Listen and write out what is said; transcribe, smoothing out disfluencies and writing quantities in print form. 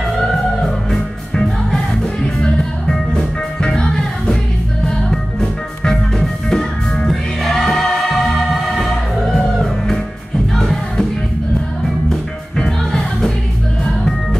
You know that I'm greedy for love. You know that I'm greedy for love. Greedy. You know that I'm greedy for love. You know that I'm greedy for love.